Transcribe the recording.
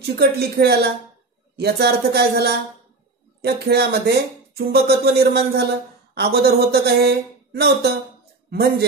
चिकटली खिळ्याला. याचा अर्थ काय झाला? या खिळ्यामध्ये चुंबकत्व निर्माण झालं. अगोदर होतं का हे? नव्हतं. म्हणजे.